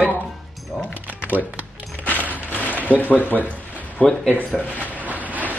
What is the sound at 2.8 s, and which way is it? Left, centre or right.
Speech, right.